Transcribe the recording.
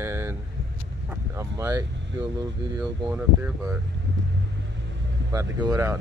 And I might do a little video going up there, but about to go it out.